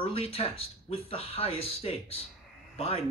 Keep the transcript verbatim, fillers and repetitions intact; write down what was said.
Early test with the highest stakes. Biden.